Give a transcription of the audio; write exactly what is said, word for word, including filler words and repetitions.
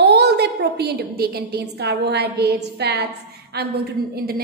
All the appropriate, they contains carbohydrates, fats. I'm going to in the